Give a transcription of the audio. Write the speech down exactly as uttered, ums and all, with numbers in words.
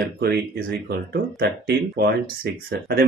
Mercury is equal to thirteen point six. అదే.